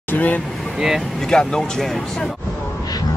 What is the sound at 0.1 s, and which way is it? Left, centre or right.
Speech, centre.